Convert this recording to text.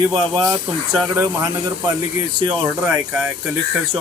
की बाबा, तुमच्याकडं महानगरपालिकेची ऑर्डर आहे काय, कलेक्टरची?